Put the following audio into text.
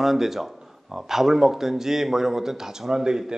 전환되죠. 밥을 먹든지 뭐 이런 것들은 다 전환되기 때문에.